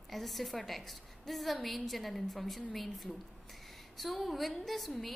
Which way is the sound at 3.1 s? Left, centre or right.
Centre.